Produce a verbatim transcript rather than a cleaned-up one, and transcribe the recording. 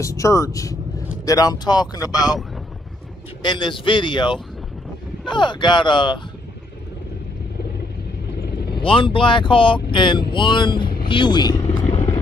This church that I'm talking about in this video. I got a uh, one Black Hawk and one Huey.